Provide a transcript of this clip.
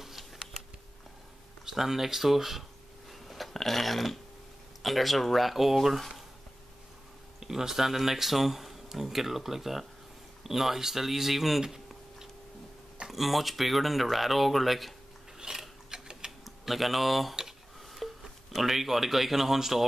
Standing next to it. And there's a rat ogre. Even standing next to him. You can get a look like that. No, he's even much bigger than the rat ogre. Like I know. Oh, there you go, the guy kind of hunched over.